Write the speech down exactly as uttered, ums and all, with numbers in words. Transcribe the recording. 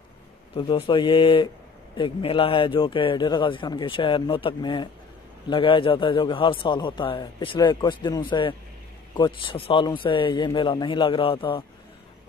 तो दोस्तों, ये एक मेला है जो कि डेरा गाजी खान के शहर नौतक में लगाया जाता है, जो कि हर साल होता है। पिछले कुछ दिनों से, कुछ सालों से ये मेला नहीं लग रहा था।